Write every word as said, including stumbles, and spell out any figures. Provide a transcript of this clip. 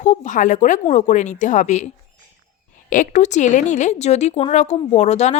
খুব ভালো করে গুঁড়ো করে নিতে হবে। একটু চেলে নিলে যদি কোনো রকম বড় দানা।